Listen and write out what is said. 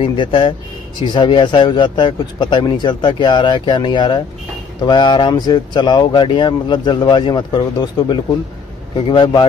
नहीं देता है, शीशा भी ऐसा ही हो जाता है, कुछ पता भी नहीं चलता क्या आ रहा है क्या नहीं आ रहा है। तो भाई आराम से चलाओ गाड़ियाँ, मतलब जल्दबाजी मत करो दोस्तों बिल्कुल, क्योंकि भाई।